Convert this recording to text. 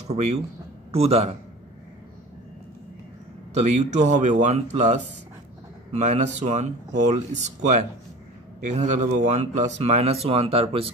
করবো you two দ্বারা। তাহলে you two হবে one plus minus one whole square। এখানে তাহলে হবে one plus minus one, তারপর।